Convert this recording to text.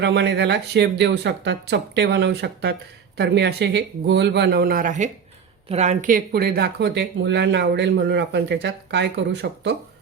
प्रमाणे त्याला शेप देऊ शकतात, चपटे बनवू शकतात. तर मी असे हे गोल बनवणार आहे. तर आणखी एक पुढे दाखवते, मुलांना आवडेल म्हणून आपण त्याच्यात काय करू शकतो.